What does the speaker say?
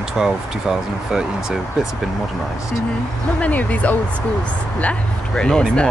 2012, 2013, so bits have been modernised. Not many of these old schools left, really. Not anymore.